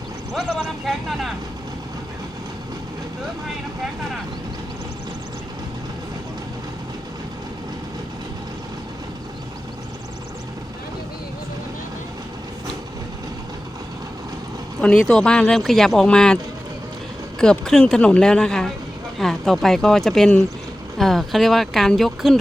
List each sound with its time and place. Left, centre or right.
0.9 s vehicle: centre
14.8 s speech: centre
17.4 s speech: centre